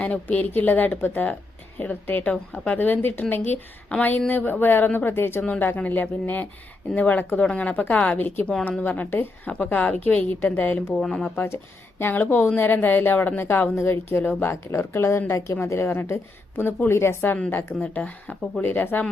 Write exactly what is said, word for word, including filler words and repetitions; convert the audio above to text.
ഞാൻ ഉപ്പേരിക്കുള്ളത് അടുപ്പത്ത് ഇടട്ടെ കേട്ടോ. അപ്പോൾ അത് വെന്തിട്ടുണ്ടെങ്കിൽ അമ്മ ഇന്ന് വേറെ ഒന്നും പ്രത്യേകിച്ചൊന്നും ഉണ്ടാക്കണില്ല. പിന്നെ ഇന്ന് വിളക്ക് തുടങ്ങണം. അപ്പോൾ കാവിലേക്ക് പോകണമെന്ന് പറഞ്ഞിട്ട് അപ്പോൾ കാവിക്ക് വൈകിട്ട് എന്തായാലും പോകണം. അപ്പോൾ ഞങ്ങൾ പോകുന്നേരം എന്തായാലും അവിടെ നിന്ന് കാവുന്ന് കഴിക്കുമല്ലോ, ബാക്കിയുള്ളവർക്കുള്ളത് ഉണ്ടാക്കിയാൽ മതി പറഞ്ഞിട്ട് ഇപ്പം ഇന്ന് പുളിരസമാണ് ഉണ്ടാക്കുന്നത് കേട്ടോ. അപ്പോൾ പുളിരസം.